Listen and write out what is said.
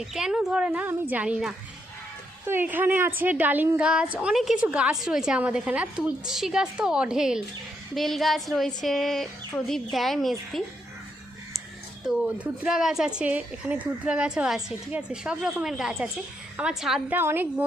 কেন ধরে না আমি জানি না। তো এখানে আছে ডালিম গাছ, অনেক কিছু গাছ রয়েছে আমাদের এখানে। আর তুলসী গাছ তো অঢেল, বেল গাছ রয়েছে, প্রদীপ দেয় মেজদি। তো ধুতরা গাছ আছে এখানে, ধুতরা গাছও আছে, ঠিক আছে, সব রকমের গাছ আছে। আমার ছাদটা অনেক।